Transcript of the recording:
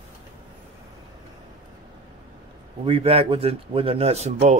We'll be back with the nuts and bolts.